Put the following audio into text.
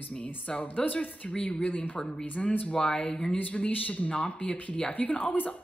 Me. So those are three really important reasons why your news release should not be a PDF. You can always